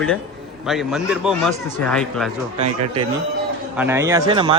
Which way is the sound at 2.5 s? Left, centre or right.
Centre.